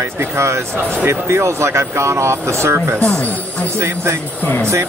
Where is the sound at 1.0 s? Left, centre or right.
Right.